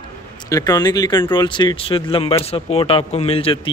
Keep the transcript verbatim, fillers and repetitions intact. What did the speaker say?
Electronically control seats with lumbar support आपको मिल जाती।